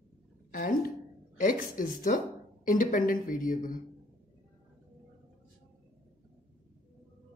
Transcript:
and x is the independent variable.